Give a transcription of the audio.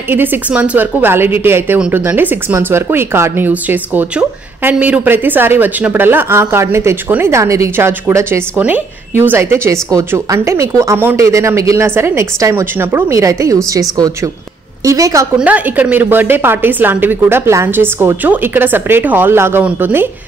ఇది 6 మంత్స్ వరకు వ్యాలిడిటీ అయితే ఉంటుందండి. 6 మంత్స్ వరకు ఈ కార్డ్ని యూజ్ చేసుకోవచ్చు. అండ్ మీరు ప్రతిసారి వచ్చినప్పుడల్లా ఆ కార్డ్ని తెచ్చుకొని దాన్ని రీఛార్జ్ కూడా చేసుకొని యూజ్ అయితే చేసుకోవచ్చు. అంటే మీకు అమౌంట్ ఏదైనా మిగిలినా సరే నెక్స్ట్ టైం వచ్చినప్పుడు మీరైతే యూజ్ చేసుకోవచ్చు. ఇవే కాకుండా ఇక్కడ మీరు బర్త్డే పార్టీస్ లాంటివి కూడా ప్లాన్ చేసుకోవచ్చు. ఇక్కడ సెపరేట్ హాల్ లాగా ఉంటుంది.